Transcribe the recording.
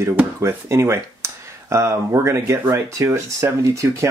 To work with. Anyway, we're going to get right to it. 72 count.